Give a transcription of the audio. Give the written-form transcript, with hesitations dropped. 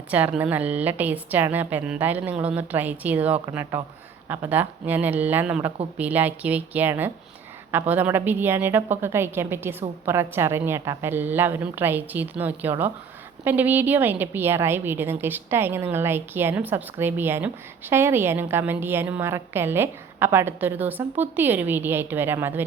അച്ചാറിന് നല്ല ടേസ്റ്റാണ്. അപ്പോൾ എന്തായാലും നിങ്ങളൊന്ന് ട്രൈ ചെയ്ത് നോക്കണം കേട്ടോ. അപ്പോൾ ദാ ഞാനെല്ലാം നമ്മുടെ കുപ്പിയിലാക്കി വെക്കുകയാണ്. അപ്പോൾ നമ്മുടെ ബിരിയാണിയുടെ ഒപ്പമൊക്കെ കഴിക്കാൻ പറ്റിയ സൂപ്പർ അച്ചാർ തന്നെയാണ് കേട്ടോ. അപ്പോൾ എല്ലാവരും ട്രൈ ചെയ്ത് നോക്കിയോളൂ. അപ്പോൾ എന്റെ video wind up ചെയ്യാറായി. വീഡിയോ നിങ്ങൾക്ക് ഇഷ്ടമായെങ്കിൽ നിങ്ങൾ ലൈക്ക് ചെയ്യാനും സബ്സ്ക്രൈബ് ചെയ്യാനും ഷെയർ ചെയ്യാനും കമൻറ്റ് ചെയ്യാനും മറക്കല്ലേ. അപ്പോൾ അടുത്തൊരു ദിവസം പുതിയൊരു വീഡിയോ ആയിട്ട് വരാം. അതുവരെ.